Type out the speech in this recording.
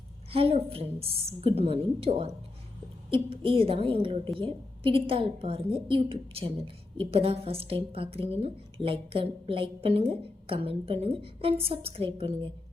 Hello friends, good morning to all. இதுதான் எங்களுடைய பிடித்தால் பாருங்கள் யூடியூப் சேனல். இப்போ தான் ஃபஸ்ட் டைம் பார்க்குறீங்கன்னா லைக் பண்ணுங்கள், கமெண்ட் பண்ணுங்கள் அண்ட் சப்ஸ்கிரைப் பண்ணுங்கள்.